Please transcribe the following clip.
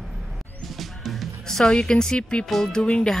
So you can see people doing the